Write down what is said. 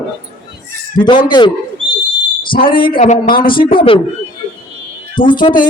দুই দলকে শারীরিক এবং মানসিকভাবে প্রস্তুতি।